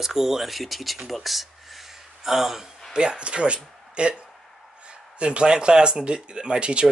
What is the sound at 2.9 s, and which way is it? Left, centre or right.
Speech, centre.